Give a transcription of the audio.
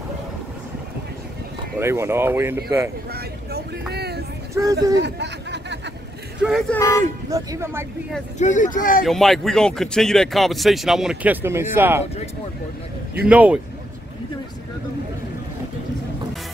Well, they went all the way in the back. You know what it is. Drizzy! Drizzy! Look, even Mike P has his Drizzy Drake! Yo, Mike, we gonna continue that conversation. I want to catch them inside. Drake's more important. You know it.